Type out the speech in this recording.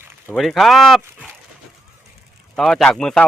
สวัสดีครับ ต่อจากมื้อเช้า